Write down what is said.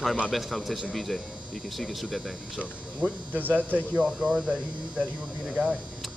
Probably my best competition, BJ. You can shoot that thing. So, What does that take you off guard that he would be the guy?